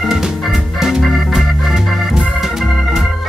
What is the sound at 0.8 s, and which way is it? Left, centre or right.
Music, centre.